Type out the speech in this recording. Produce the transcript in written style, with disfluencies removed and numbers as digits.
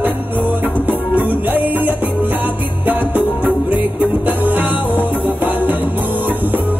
Batan-on, tunay yagit-yagit dato, pobre kon tan-awon nga batan-on.